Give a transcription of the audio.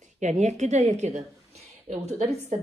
يعني يا كده يا كده. وتقدري تستبدلي.